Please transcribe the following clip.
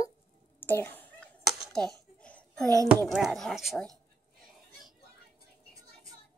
There. There. Okay, I need red, actually.